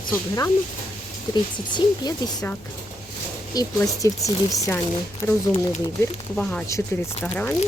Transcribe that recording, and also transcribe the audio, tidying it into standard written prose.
500 грамів 37,50. І пластівці вівсяні "Розумний вибір", вага 400 грамів.